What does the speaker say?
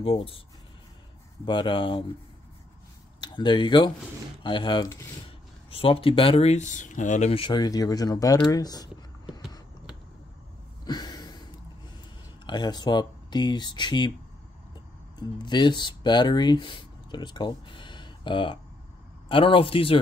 Volts. But there you go. I have swapped the batteries. Let me show you the original batteries. I have swapped these cheap, this battery, that's what it's called. I don't know if these are